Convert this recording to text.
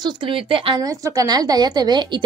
Suscribirte a nuestro canal Daya TV y